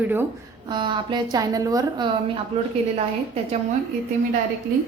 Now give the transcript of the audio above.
Video आपल्या चॅनलवर मी upload केलेला आहे, त्याच्यामुळे इथे मी डायरेक्टली.